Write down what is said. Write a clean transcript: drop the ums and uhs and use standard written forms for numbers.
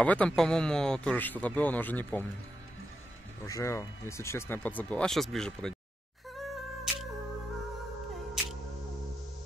А в этом, по-моему, тоже что-то было, но уже не помню. Уже, если честно, я подзабыл. А сейчас ближе подойдем.